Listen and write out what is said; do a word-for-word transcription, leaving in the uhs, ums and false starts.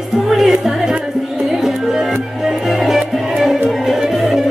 Πουλί στα εργαστήρια.